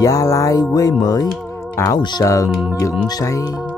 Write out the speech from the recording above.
Gia Lai quê mới áo sờn dựng say.